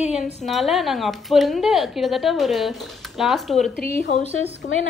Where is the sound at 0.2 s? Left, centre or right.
Centre.